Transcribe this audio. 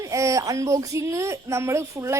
Unboxing നമ്മൾ ഫുള്ളായിട്ട്.